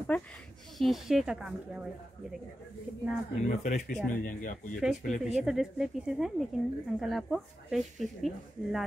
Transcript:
पर शीशे का काम किया हुआ है। ये देखिए कितना इनमें फ्रेश पीस मिल जाएंगे आपको। ये फ्रेश पीस, ये तो डिस्प्ले पीसेस हैं, लेकिन अंकल आपको फ्रेश पीस भी ला।